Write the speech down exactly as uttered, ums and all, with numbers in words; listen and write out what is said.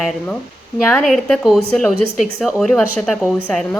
ആയിരുന്നു. ഞാൻ എടുത്ത കോഴ്സ് ലോജിസ്റ്റിക്സ് ഒരു വർഷത്തെ കോഴ്സായിരുന്നു.